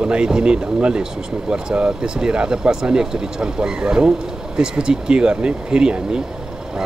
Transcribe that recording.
बनाइदिने ढङ्गले सोच्नुपर्छ। त्यसैले राजपासँग एकचोटि छलफल गरौँ, त्यसपछि के गर्ने फेरि हामी।